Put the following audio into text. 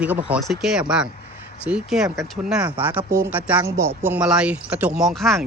ทีก็มาขอซื้อแก้มบ้าง ซื้อแก้มกันชนหน้าฝากระโปรงกระจังเบาะพวงมาลัยกระจกมองข้าง